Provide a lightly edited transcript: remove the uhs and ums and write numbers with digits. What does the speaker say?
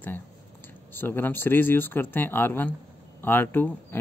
हैं। सो अगर हम सीरीज यूज़ करते हैं R1, R2।